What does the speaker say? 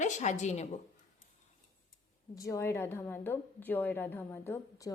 সাজিয়ে নেব। জয় রাধা মাধব, জয় রাধা মাধব, জয়।